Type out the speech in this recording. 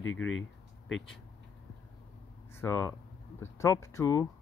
Degree pitch. So the top two.